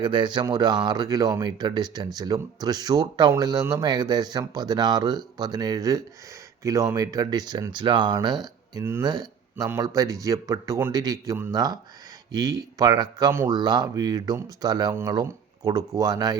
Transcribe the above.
ഏകദേശം ഒരു 6 കിലോമീറ്റർ ഡിസ്റ്റൻസിലും തൃശ്ശൂർ ടൗണിൽ നിന്നും ഏകദേശം 16-17 കിലോമീറ്റർ ഡിസ്റ്റൻസിലാണ് ഇന്ന് നമ്മൾ പരിചയപ്പെട്ടുകൊണ്ടിരിക്കുന്ന ഈ പഴക്കമുള്ള വീടും സ്ഥലങ്ങളും കൊടുക്കുവാനായി.